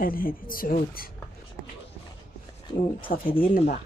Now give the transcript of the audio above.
هذه 9 صافي، هذه هي النمرة.